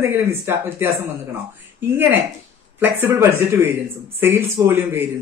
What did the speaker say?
എന്തെങ്കിലും വ്യത്യാസം വന്നിക്കണോ? ഇങ്ങനെ ഫ്ലെക്സിബിൾ ബഡ്ജറ്റ് വേരിയൻസും സെയിൽസ് വോളിയം വേരിയൻസും.